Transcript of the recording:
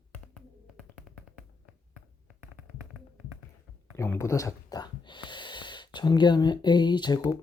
0보다 작다. 전개하면 a제곱.